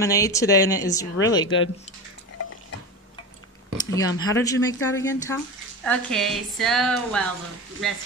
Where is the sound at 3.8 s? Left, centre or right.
Centre.